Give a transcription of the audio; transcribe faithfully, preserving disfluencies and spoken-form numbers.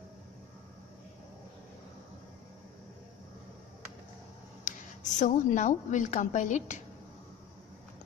So now we'll compile it.